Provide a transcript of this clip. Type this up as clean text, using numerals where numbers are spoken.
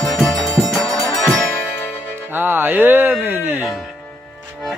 Aê, menino!